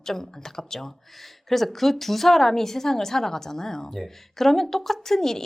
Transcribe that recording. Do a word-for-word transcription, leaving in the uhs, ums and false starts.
좀 안타깝죠. 그래서 그 두 사람이 세상을 살아가잖아요. 예. 그러면 똑같은 일이